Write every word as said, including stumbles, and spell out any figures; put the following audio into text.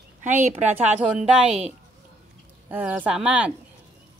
ให้ประชาชนได้ สามารถ